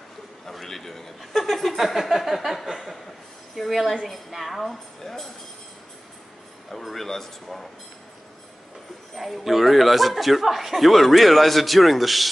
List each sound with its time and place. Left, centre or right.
0.5 s a sound: centre
3.5 s a woman's voice: centre
6.7 s speech: centre
9.1 s speech: centre